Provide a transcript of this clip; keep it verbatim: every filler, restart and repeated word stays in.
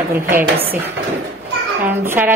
হয়ে গেছে, কারণ সারা।